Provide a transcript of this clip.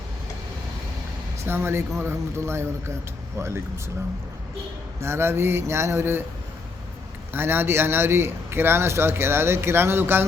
അസ്സലാമു അലൈക്കും വറഹ്മത്തുള്ളാഹി വബറകാതുഹു. വഅലൈക്കും സലാം. ധാരാവി, ഞാനൊരു അനാദി കിരാന സ്റ്റോക്ക്, അതായത് കിരാന ദുക്കാൻ.